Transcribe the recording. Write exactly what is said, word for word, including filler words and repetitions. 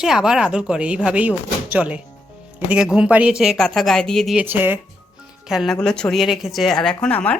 আবার আদর করে, এইভাবেই ও চলে। এদিকে ঘুম পাড়িয়েছে, কাঁথা গায়ে দিয়ে দিয়েছে, খেলনাগুলো ছড়িয়ে রেখেছে। আর এখন আমার।